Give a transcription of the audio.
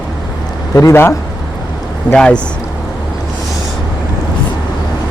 தெரியுதா காய்ஸ்?